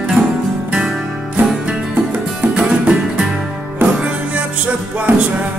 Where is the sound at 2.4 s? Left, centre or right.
Centre.